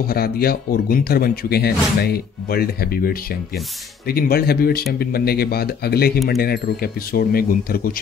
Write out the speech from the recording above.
हरा दिया और गुंथर बन चुके हैं नए world heavyweight champion. लेकिन world heavyweight champion बनने के बाद अगले ही Monday night raw के एपिसोड में गुंथर को